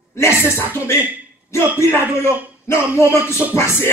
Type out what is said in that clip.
Laissez ça tomber. Il y a pile là-dedans, dans le moment qui sont passés.